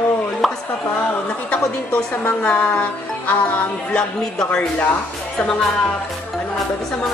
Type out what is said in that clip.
Lucas Papaw. Nakita ko din to sa mga vlog ni Darla, sa mga, ano nga ba, sa mga